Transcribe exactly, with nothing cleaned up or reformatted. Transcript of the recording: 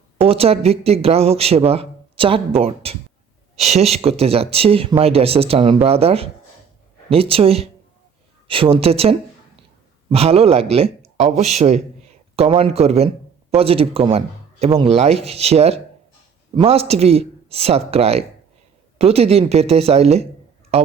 ও chat ভিত্তিক গ্রাহক সেবা চ্যাটবট। শেষ করতে যাচ্ছি, my dear sister and brother. নিশ্চয়ই শুনতেছেন, ভালো লাগলে অবশ্যই কমেন্ট করবেন, পজিটিভ কমেন্ট, এবং like, share, must be subscribe. প্রতিদিন পেতে চাইলে।